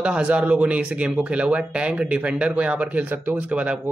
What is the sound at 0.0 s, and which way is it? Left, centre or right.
Speech, centre.